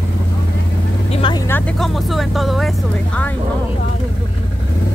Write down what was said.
Imagínate cómo suben todo eso, ve. Ay, no.